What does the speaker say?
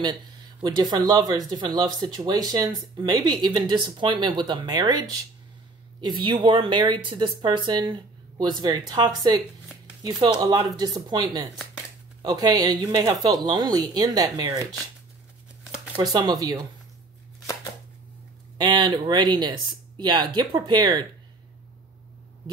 With different lovers, different love situations, maybe even disappointment with a marriage. If you were married to this person who was very toxic, you felt a lot of disappointment. Okay, and you may have felt lonely in that marriage for some of you. And readiness. Yeah, get prepared.